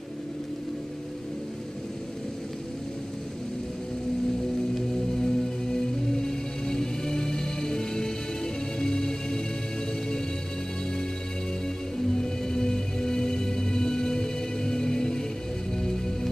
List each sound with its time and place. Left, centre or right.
4.7 s music: centre
12.2 s music: centre